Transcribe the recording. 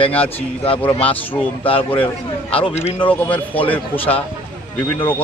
ব্যাঙাচি, তারপরে মাশরুম, তারপরে আরও বিভিন্ন রকমের ফলের খোসা, বিভিন্ন রকম।